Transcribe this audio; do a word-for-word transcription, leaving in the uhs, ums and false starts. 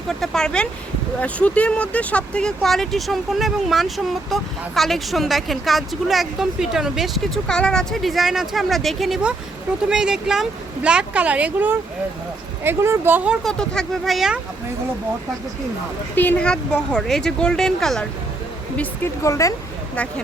করতে পারবেন। সুতির মধ্যে সব থেকে কোয়ালিটি সম্পন্ন এবং মানসম্মত কালেকশন। দেখেন কাজগুলো একদম পিটানো। বেশ কিছু কালার আছে, ডিজাইন আছে, আমরা দেখে নিব। প্রথমেই দেখলাম ব্ল্যাক কালার। এগুলোর এগুলোর বহর কত থাকবে ভাইয়া? আপনি এগুলো বহর থাকবে তিন হাত। তিন হাত বহর। এই যে golden colour, biscuit golden দেখেন।